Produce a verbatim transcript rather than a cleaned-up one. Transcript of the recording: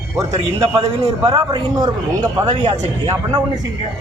ஒருத்தர் இந்த பதவியிலும் இருப்பார், அப்புறம் இன்னொரு உங்க பதவி ஆசைக்கு அப்படின்னா ஒன்று செய்யுங்க.